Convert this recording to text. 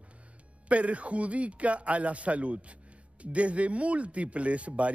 perjudica a la salud desde múltiples variables.